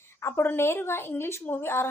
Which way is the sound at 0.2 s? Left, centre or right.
Left.